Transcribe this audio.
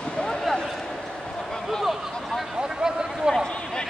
Olha as costas aí, porra!